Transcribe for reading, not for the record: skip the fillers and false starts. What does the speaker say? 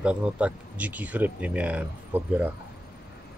Dawno tak dzikich ryb nie miałem w podbieraku.